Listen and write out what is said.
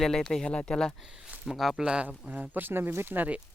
येतं ह्याला त्याला, मग आपला प्रश्न बी मिटणार आहे.